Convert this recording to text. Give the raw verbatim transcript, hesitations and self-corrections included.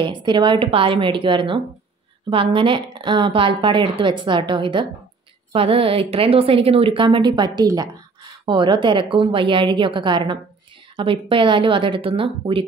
സ്ഥിരമായിട്ട് പാല് മേടിക്കുമായിരുന്നു. അപ്പോൾ അങ്ങനെ പാൽപ്പാട എടുത്ത് വെച്ചതാണ് കേട്ടോ ഇത്. അപ്പോൾ അത് ഇത്രയും ദിവസം എനിക്കൊന്നും ഉരുക്കാൻ വേണ്ടി പറ്റിയില്ല, ഓരോ തിരക്കും വയ്യാഴികയൊക്കെ കാരണം. അപ്പോൾ ഇപ്പോൾ ഏതായാലും അതെടുത്തൊന്ന് ഉരുക്കി.